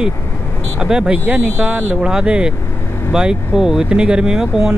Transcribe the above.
अबे भैया निकाल, उड़ा दे बाइक को, इतनी गर्मी में कौन।